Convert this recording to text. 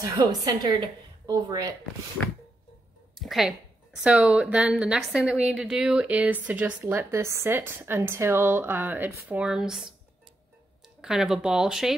So centered over it. Okay, so then the next thing that we need to do is to just let this sit until it forms kind of a ball shape.